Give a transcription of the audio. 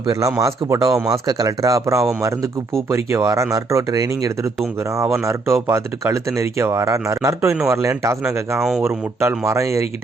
போயிடலாம். மாஸ்க் போட்டா அவன் மாஸ்க்கை கலட்டுறா. அப்புறம் அவன் மருந்துக்கு பூ பறிக்க வாரா. நருட்டோ ட்ரைனிங் எடுத்துட்டு தூங்குறான். அவன் நருட்டோவை பார்த்துட்டு கழுத்தை நெரிக்க வாரா. நருட்டோ இன்னும் வரலையான்னு டாஸ்னா கேட்க அவன் ஒரு முட்டாள் மரம் ஏறிக்கிட்டு.